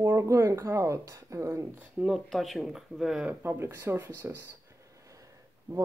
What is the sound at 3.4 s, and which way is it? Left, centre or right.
Speech, right.